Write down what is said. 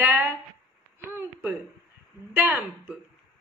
Dump. Dump.